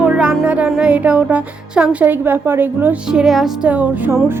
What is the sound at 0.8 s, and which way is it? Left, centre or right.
Speech, centre.